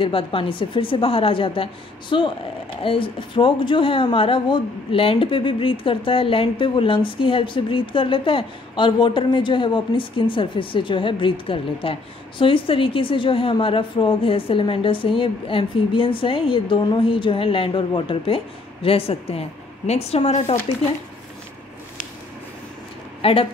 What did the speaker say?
बाद पानी से फिर से बाहर आ जाता है। सो फ्रॉग जो है हमारा वो लैंड पे भी ब्रीथ करता है, लैंड पे वो लंग्स की हेल्प से ब्रीथ कर लेता है और वाटर में जो है वो अपनी स्किन सरफेस से जो है ब्रीथ कर लेता है। सो इस तरीके से जो है हमारा फ्रॉग है, सेलेमेंडर्स हैं, ये एम्फीबियंस हैं, ये दोनों ही जो है लैंड और वाटर पे रह सकते हैं। नेक्स्ट हमारा टॉपिक है।